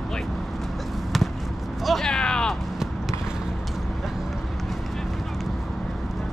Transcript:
Wait. Oh. Yeah!